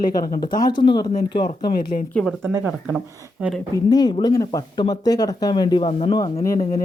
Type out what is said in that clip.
കിടക്കുന്നുണ്ട്. താഴത്തുനിന്ന് കിടന്ന് എനിക്ക് ഉറക്കം വരില്ല, എനിക്ക് ഇവിടെ തന്നെ കിടക്കണം. പിന്നെ ഇവളിങ്ങനെ പട്ടുമത്തേ കിടക്കാൻ വേണ്ടി വന്നണു, അങ്ങനെയാണ് ഇങ്ങനെയാണ്.